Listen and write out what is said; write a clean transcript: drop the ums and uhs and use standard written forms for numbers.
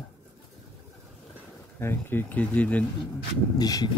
Qui dit le.